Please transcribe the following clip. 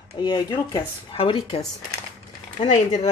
يديروا كاس، حوالي كاس. هنايا ندير.